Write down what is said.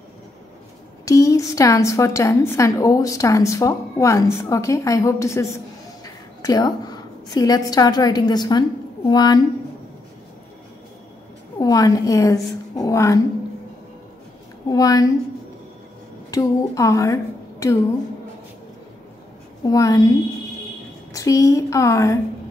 T stands for tens and O stands for ones. Okay, I hope this is clear. See, let's start writing this one. 1, 1 is 1, 1, 2 are 2, 1, 3 are